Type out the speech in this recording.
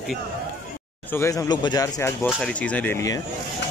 So guys हम लोग बाज़ार से आज बहुत सारी चीज़ें ले ली हैं।